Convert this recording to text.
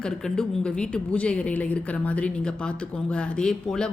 கற்கண்டு உங்கள் வீட்டு பூஜை அறையில் இருக்கிற மாதிரி நீங்கள் பார்த்துக்கோங்க. அதே போல்.